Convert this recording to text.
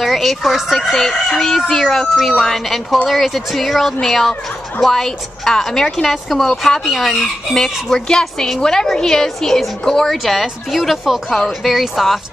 A4683031, and Polar is a 2-year-old male, white, American Eskimo Papillon mix. We're guessing, whatever he is, he is gorgeous, beautiful coat, very soft.